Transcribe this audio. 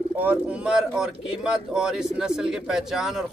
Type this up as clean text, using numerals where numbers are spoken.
और उम्र और कीमत और इस नस्ल की पहचान और।